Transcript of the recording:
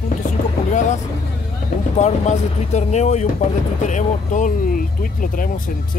5 pulgadas, un par más de Tweeter Neo y un par de Tweeter Evo. Todo el tweet lo traemos en